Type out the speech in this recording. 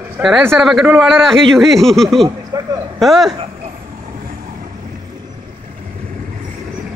کرایل سره پکې ټول واړه راخي جوړي. ها.